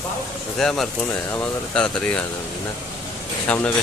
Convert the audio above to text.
যে আমার ফোনে আমার তাড়াতাড়ি হয়ে যাবে না সামনে।